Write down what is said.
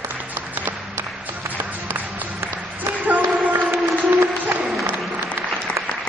Team One, Chen.